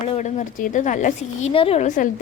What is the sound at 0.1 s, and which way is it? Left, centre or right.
A woman's voice, left.